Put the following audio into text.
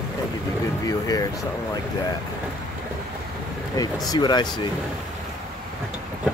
I'll give you a good view here, something like that. Hey, you can see what I see.